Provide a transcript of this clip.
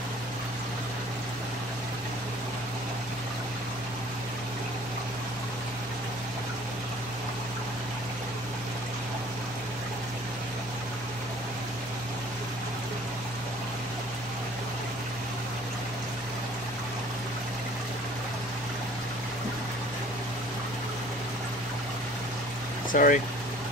Sorry.